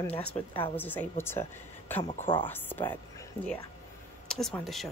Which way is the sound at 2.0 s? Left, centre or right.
Centre.